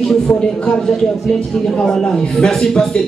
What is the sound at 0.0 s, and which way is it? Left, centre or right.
A man's voice, centre.